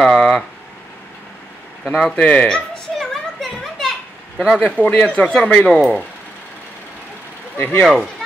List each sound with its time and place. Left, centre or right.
0.0 s a sound: centre
2.0 s a sound: centre
4.4 s speech: centre
4.6 s speech: centre
7.5 s speech: left
7.8 s speech: centre